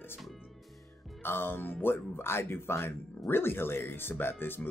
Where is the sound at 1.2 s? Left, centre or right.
Left.